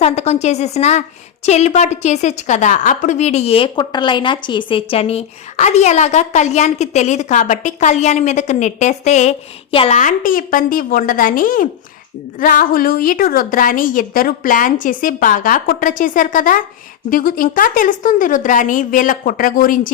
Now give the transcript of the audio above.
సంతకం చేసేసినా చెల్లుబాటు చేసేచ్చు కదా, అప్పుడు వీడు ఏ కుట్రలైనా చేసేచ్చని. అది ఎలాగా కళ్యాణ్కి తెలియదు కాబట్టి కళ్యాణ్ మీదకి నెట్టేస్తే ఎలాంటి ఇబ్బంది ఉండదని రాహులు ఇటు రుద్రాని ఇద్దరు ప్లాన్ చేసి బాగా కుట్ర చేశారు కదా. ఇంకా తెలుస్తుంది రుద్రాని వీళ్ళ కుట్ర గురించి.